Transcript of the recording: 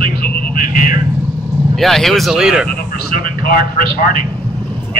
Things a little bit here. Yeah, he was the leader. The number 7 car, Chris Harding.